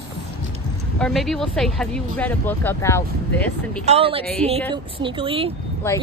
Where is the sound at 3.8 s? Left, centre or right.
Centre.